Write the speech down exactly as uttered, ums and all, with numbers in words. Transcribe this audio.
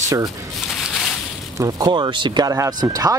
And of course, you've got to have some tire.